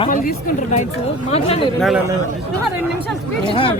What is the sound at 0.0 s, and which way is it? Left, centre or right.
Speech, left.